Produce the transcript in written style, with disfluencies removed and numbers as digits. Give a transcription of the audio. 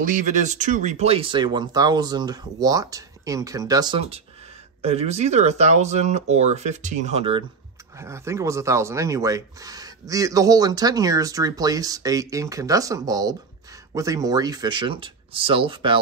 Believe it is to replace a 1,000 watt incandescent. It was either 1,000 or 1,500. I think it was 1,000. Anyway, the whole intent here is to replace a incandescent bulb with a more efficient self-balancing.